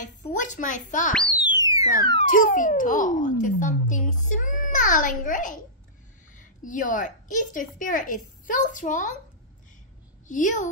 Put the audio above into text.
I switch my size from 2 feet tall to something small and gray. Your Easter spirit is so strong, you